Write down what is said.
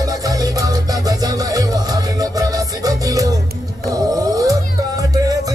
ખાલી બાવતા ધજામાં એવો હાડનો પ્રવાસી ગોતી લો. કાંઠે.